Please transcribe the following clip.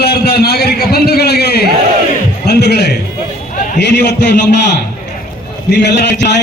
ಕೋಲಾರದ ನಾಗರಿಕ ಬಂಧುಗಳಿಗೆ, ಬಂಧುಗಳೇ, ಏನಿವತ್ತು ನಮ್ಮ ನಿಮ್ಮೆಲ್ಲರ.